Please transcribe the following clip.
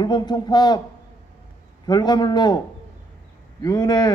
돌봄 총파업 결과물로 유은혜.